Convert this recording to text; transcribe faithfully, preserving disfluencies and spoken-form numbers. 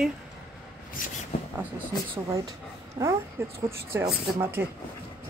Also ist nicht so weit. Ja, jetzt rutscht sie auf die Matte.